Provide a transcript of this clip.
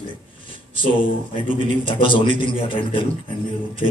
So I do believe that was only thing we're trying tell and మీరు.